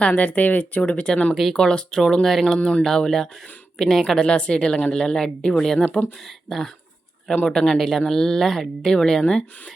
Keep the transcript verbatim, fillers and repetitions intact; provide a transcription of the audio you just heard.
കാന്താരി തൈ വെച്ച് പിടിപ്പിച്ചാൽ നമുക്ക് ഈ കൊളസ്ട്രോളും കാര്യങ്ങളൊന്നും ഉണ്ടാവില്ല. പിന്നെ കടലാസ് ചെടിയെല്ലാം കണ്ടില്ല, നല്ല അടിപൊളിയാണ്. അപ്പം ഇതാ റംബൂട്ടാൻ കണ്ടില്ല, നല്ല അടിപൊളിയാണ്.